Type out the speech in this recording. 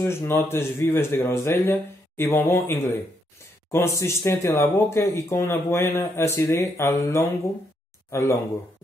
Notas vivas de groselha e bombom inglês. Consistente na boca e com uma buena acidez al longo.